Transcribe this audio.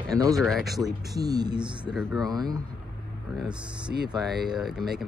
And those are actually peas that are growing. We're gonna see if I can make them.